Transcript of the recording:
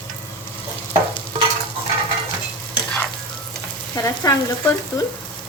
त्याला चांगलं परतून.